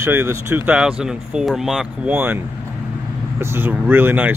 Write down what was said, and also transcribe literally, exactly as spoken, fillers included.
Show you this two thousand four Mach one. This is a really nice